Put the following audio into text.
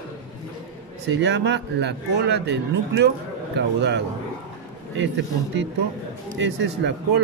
Se llama la cola del núcleo caudado. Este puntito, esa es la cola.